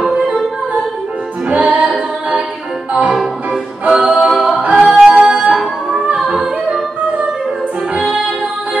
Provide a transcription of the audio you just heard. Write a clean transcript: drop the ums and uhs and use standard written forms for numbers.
You know I love you. Tonight I don't like you at all. Oh, oh, oh, you know I love you. Tonight I don't.